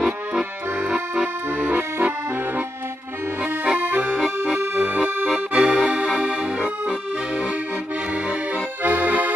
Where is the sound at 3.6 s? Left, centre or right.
Right.